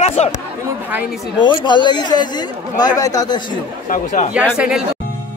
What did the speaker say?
মোৰ ভাই নিচিনা। বহুত ভাল লাগিছে আজি। Bye bye, tata, see you. ইয়াৰ চেনেলটো।